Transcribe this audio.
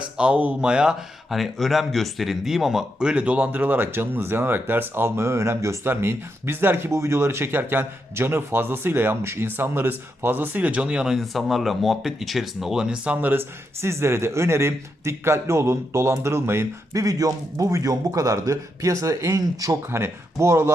Almaya hani önem gösterin diyeyim ama öyle dolandırılarak, canınız yanarak ders almaya önem göstermeyin. Bizler ki bu videoları çekerken canı fazlasıyla yanmış insanlarız. Fazlasıyla canı yanan insanlarla muhabbet içerisinde olan insanlarız. Sizlere de önerim, dikkatli olun, dolandırılmayın. Bu videom bu kadardı. Piyasada en çok hani bu aralar